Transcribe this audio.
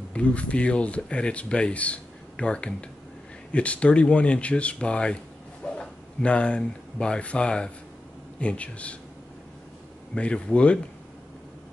Blue field at its base darkened. It's 31 inches by 9 by 5 inches. Made of wood.